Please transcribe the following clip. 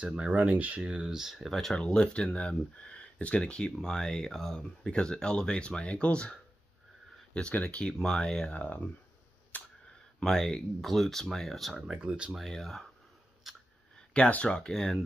And my running shoes, if I try to lift in them, it's going to keep my, because it elevates my ankles, it's going to keep my my glutes, my gastroc and